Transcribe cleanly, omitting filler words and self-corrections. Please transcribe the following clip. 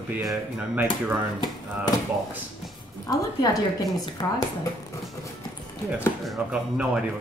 Be a, you know, make your own box. I like the idea of getting a surprise though. Yeah, it's true. I've got no idea what